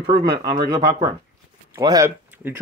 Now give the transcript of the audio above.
Improvement on regular popcorn. Go ahead. You